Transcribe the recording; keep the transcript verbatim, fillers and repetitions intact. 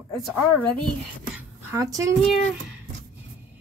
It's already hot in here.